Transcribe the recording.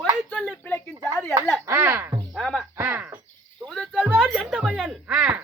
பொய் சொல்லி பிழைக்கும் ஜாதி அல்ல. ஆமா, தூது செல்வார் எந்த பையன்?